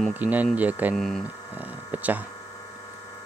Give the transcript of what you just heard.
Kemungkinan dia akan pecah.